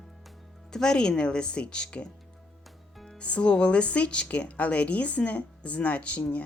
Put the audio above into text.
Тварини лисички. Слово лисички, але різне значення.